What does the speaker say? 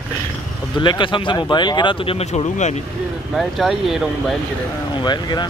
अब्दुल्ला कसम से मोबाइल गिरा तुझे मैं छोड़ूंगा नहीं। मैं चाहिए मोबाइल गिरे। मोबाइल गिरा।